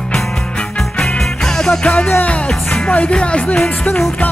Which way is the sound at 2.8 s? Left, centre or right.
Left.